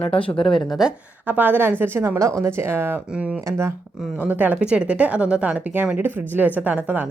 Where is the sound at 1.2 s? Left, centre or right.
Right.